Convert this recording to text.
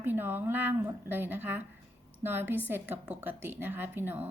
พี่น้องล่างหมดเลยนะคะ น้อยพิเศษกับปกตินะคะพี่น้อง